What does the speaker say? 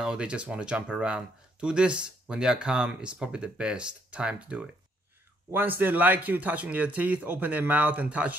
Or they just want to jump around. Do this when they are calm is probably the best time to do it. Once they like you touching their teeth, open their mouth and touch.